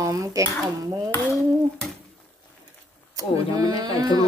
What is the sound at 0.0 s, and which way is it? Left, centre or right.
Dishes, right.